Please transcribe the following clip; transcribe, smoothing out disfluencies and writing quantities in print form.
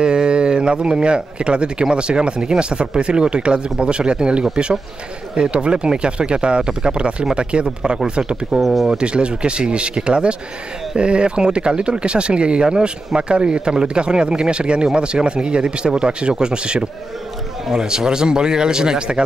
Να δούμε μια κυκλαδίτικη ομάδα στη ΓΑΜΑ Εθνική, να σταθεροποιηθεί λίγο το κυκλαδίτικο ποδόσφαιρο γιατί είναι λίγο πίσω. Το βλέπουμε και αυτό για τα τοπικά πρωταθλήματα και εδώ που παρακολουθώ το τοπικό της Λέσβου και στις Κυκλάδες. Εύχομαι ό,τι καλύτερο και εσάς Σηριανός, μακάρι τα μελλοντικά χρόνια να δούμε και μια σηριανή ομάδα στη ΓΑΜΑ Εθνική, γιατί πιστεύω το αξίζει ο κόσμος της Σύρου. Ωραία, σας ευχαριστούμε πολύ και καλή συνέχεια.